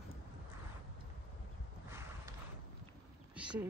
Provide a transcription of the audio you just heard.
Shit.